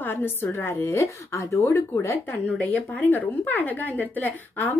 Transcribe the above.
சொல்றாரு. அதோடு கூட தன்னுடைய பாருங்க ரொம்ப அழகா இந்த இடத்துல.